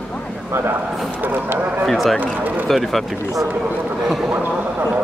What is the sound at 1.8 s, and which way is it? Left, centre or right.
A man's voice, centre.